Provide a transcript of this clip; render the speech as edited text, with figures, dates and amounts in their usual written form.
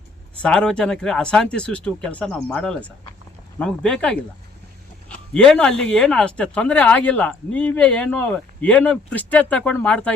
ಸಾರ್ವಜನಿಕರಿಗೆ ಅಶಾಂತಿ ಸೃಷ್ಟಿಸುವ ಕೆಲಸ ನಾವು ಮಾಡಲ್ಲ ಸರ್. ನಮಗೆ ಬೇಕಾಗಿಲ್ಲ. ಏನು ಅಲ್ಲಿಗೆ ಏನು ಅಷ್ಟೇ ತೊಂದರೆ ಆಗಿಲ್ಲ. ನೀವೇ ಏನೋ ಏನೋ ಪೃಷ್ಠೆ ತಗೊಂಡು ಮಾಡ್ತಾ.